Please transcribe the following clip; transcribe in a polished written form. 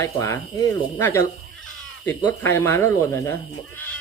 ายขวา เอ๊ะหลงน่าจะ ติดรถใครมาแล้วหล่นอ่ะนะ